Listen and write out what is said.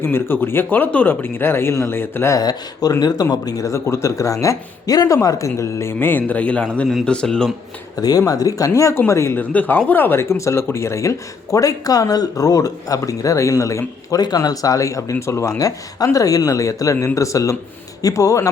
இருக்கக்கூடிய கொளத்தூர் அப்படிங்கிற ரயில் நிலையத்தில் ஒரு நிறுத்தம் அப்படிங்கிறத கொடுத்துருக்குறாங்க. இரண்டு மார்க்கங்கள்லையுமே இந்த ரயிலானது நின்று செல்லும். அதே மாதிரி கன்னியாகுமரியிலிருந்து ஹவுரா வரைக்கும் செல்லக்கூடிய ரயில் கொடைக்கானல் ரோடு அப்படிங்கிற ரயில் நிலையம், கொடைக்கானல் சாலை அப்படின்னு சொல்லுவாங்க, அந்த ரயில் நிலையத்தில் நின்று செல்லும். இப்போது